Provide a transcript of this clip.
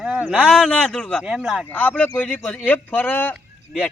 ના ના ધુળભા, એમ લાગે. આપણે કોઈની એક ફર.